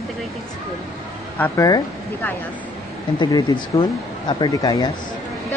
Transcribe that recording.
Integrated School. Upper Dicayas. Integrated School, Upper Dicayas.